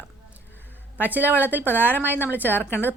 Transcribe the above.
പച്ചില വളത്തിൽ പ്രധാനമായും നമ്മൾ ചേർക്കേണ്ടത്